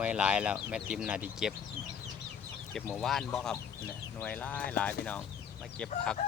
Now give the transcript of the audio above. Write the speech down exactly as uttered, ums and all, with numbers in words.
วยหลายแล้วแม่ติ๋มน่าที่เก็บ เก็บหมู่บ้านบ่ครับนะหน่วยหลายหลายพี่น้องมาเก็บผัก